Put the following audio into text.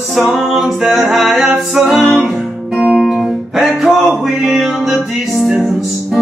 Songs that I have sung echo in the distance.